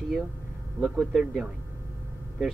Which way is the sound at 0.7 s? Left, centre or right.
Centre.